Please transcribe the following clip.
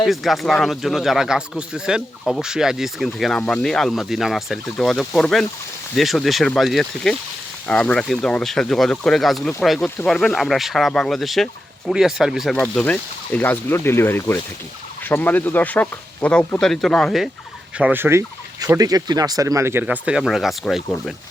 Piece গাছ লাগানোর জন্য যারা গাছ খুঁজতেছেন অবশ্যই আজ স্ক্রিন থেকে নাম্বার নিয়ে আলমাদিনা নার্সারিতে যোগাযোগ করবেন। দেশ ও দেশের বাইরে থেকে আপনারা কিন্তু আমাদের সাথে যোগাযোগ করে গাছগুলো ক্রয় করতে পারবেন। আমরা সারা বাংলাদেশে কুরিয়ার সার্ভিসের মাধ্যমে এই গাছগুলো ডেলিভারি করে থাকি। সম্মানিত দর্শক, কোথাও প্রতারিত না হয়ে সরাসরি সঠিক একটি নার্সারি মালিকের কাছ থেকে আপনারা গাছ ক্রয় করবেন।